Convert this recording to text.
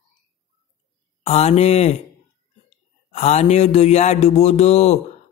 आने आने दो या डुबो दो।